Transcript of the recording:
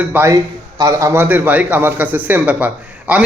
Bike আর আমাদের bike আমার কাছে সেম ব্যাপার। আমি।